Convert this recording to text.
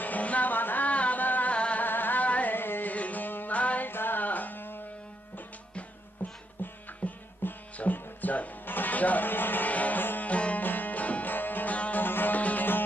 Aman aman hayda. Çal, çal, çal.